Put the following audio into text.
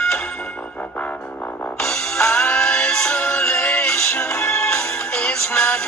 Isolation is not.